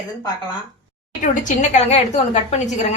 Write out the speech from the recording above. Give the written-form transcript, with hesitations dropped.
பார்க்கலாம். பீட்ரூட் சின்ன கிழங்கா எடுத்து ஒன்று கட் பண்ணி வச்சுக்கிறேங்க.